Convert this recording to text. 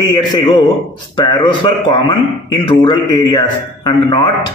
Years ago, sparrows were common in rural areas and not.